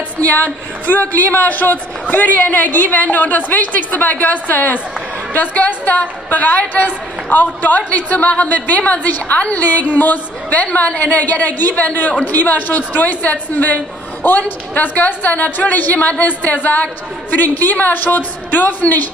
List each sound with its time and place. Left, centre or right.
0.2 s a woman's voice: left